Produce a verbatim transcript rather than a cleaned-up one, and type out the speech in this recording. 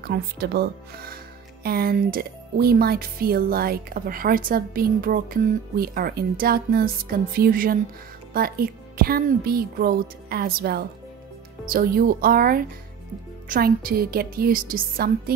Comfortable. And we might feel like our hearts are being broken, we are in darkness, confusion, but it can be growth as well. So you are trying to get used to something.